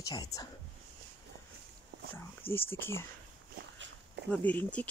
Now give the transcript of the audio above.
Получается. Так, здесь такие лабиринтики.